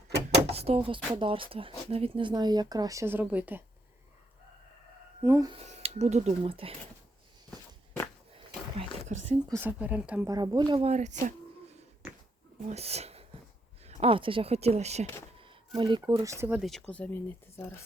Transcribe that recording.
З того господарства. Навіть не знаю, як краще зробити. Ну, буду думати. Давайте корзинку заберемо, там бараболя вариться. Ось. А, це ж я хотіла ще малій курочці водичку замінити зараз.